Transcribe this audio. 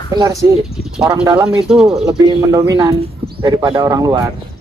Benar sih, orang dalam itu lebih mendominan daripada orang luar.